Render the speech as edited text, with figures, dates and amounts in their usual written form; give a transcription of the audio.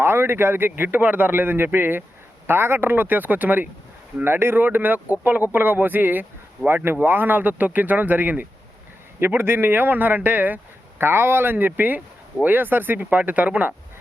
మామిడికాయలకి గిట్టుబాటు ధర లేదని చెప్పి ట్రాక్టర్లో తీసుకొచ్చి మరి నడి రోడ్డు మీద కుప్పలు కుప్పలుగా పోసి వాటిని వాహనాలతో తొక్కించడం జరిగింది. ఇప్పుడు దీన్ని ఏమంటున్నారంటే కావాలని చెప్పి వైఎస్ఆర్సీపీ పార్టీ తరపున